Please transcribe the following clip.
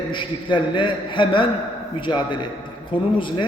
Müşriklerle hemen mücadele etti. Konumuz ne?